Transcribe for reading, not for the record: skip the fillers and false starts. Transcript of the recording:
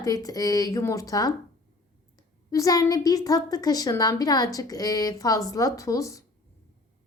Adet yumurta. Üzerine bir tatlı kaşığından birazcık fazla tuz.